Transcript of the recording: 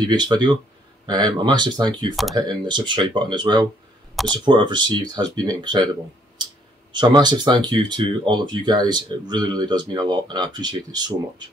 Previous video. A massive thank you for hitting the subscribe button as well. The support I've received has been incredible. So a massive thank you to all of you guys. It really, really does mean a lot and I appreciate it so much.